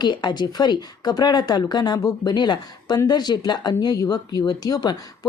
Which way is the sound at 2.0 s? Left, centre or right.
Left.